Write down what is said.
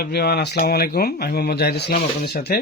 Everyone, আসসালামু আলাইকুম। আমি মোহাম্মদ জাহিদ ইসলাম আপনাদের সাথে।